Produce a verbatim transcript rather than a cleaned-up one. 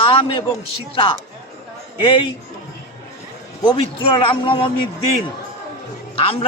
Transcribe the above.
রাম এবং সীতা এই পবিত্র রামনবমীর দিন আমরা।